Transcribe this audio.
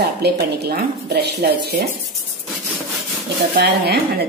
Apply பண்ணிக்கலாம் ப்ரஷ்ல வச்சு. இப்போ பாருங்க, அந்த